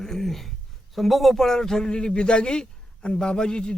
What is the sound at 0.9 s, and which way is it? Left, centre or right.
Speech, centre.